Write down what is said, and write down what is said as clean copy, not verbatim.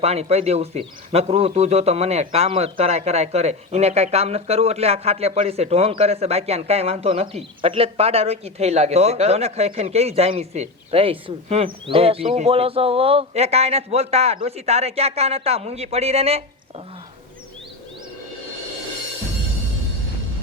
પાણી પી દેવું છે. નકરું તું જો તો મને કામ જ કરાય કરાય કરે. એને કાંઈ કામ નથી કરવું એટલે આ ખાટલે પડી છે, ઢોંગ કરે છે, બાકી આને કાંઈ વાંધો નથી. એટલે જ પાડા રોકી થઈ લાગે છે કા? તો જોને ખાઈ ખાઈને કેવી જામી છે. તઈ શું? એ શું લોહી પી ગઈ છે. બોલો છો વહુ? એ કાંઈ નથી બોલતા ડોશી, તારે ક્યાં કાન હતા? મૂંગી પડી રે ને.